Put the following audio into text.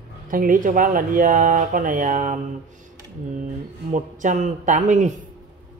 Thanh lý cho bác là đi con này 180.000.